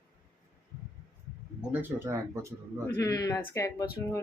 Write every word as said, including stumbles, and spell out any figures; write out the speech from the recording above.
বলেছো ওটা এক বছর হলো আজকে। হুম, আজকে এক বছর হলো।